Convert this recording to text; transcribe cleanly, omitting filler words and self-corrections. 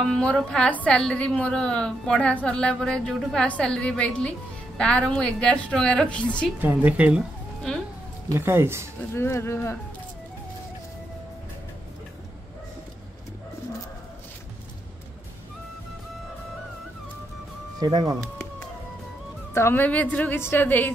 ମୋର first salary, ମୋର ପଢା ସରିଲା ପରେ ଯୋଉଠୁ ଫାଷ୍ଟ ସାଲାରୀ ପାଇଥିଲି, ତାର ମୁଁ 1100 ଟଙ୍କା ରଖିଛି। କାଇଁ ଦେଖେଇଲ? ଲେଖା ହେଇଛି। ରୁହ ରୁହ। ସେଇଟା କଣ? ତମେ ବି ଏଥିରୁ କିଛିଟା ଦେଇ।